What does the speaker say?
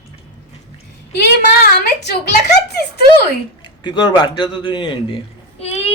ই মা, আমের চোকলা খাচ্ছিস তুই? কি করবো, আটটা তো তুই নিয়ে নিবি।